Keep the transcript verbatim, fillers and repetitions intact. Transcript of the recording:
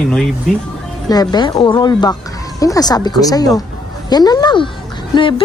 Nueve. Nuebe o rollback. Yan nga sabi ko sa'yo. Yan na lang. Nuebe.